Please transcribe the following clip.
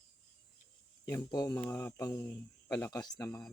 Yan po mga pangpalakas na mga.